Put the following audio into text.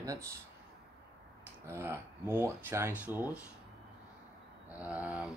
More chainsaws.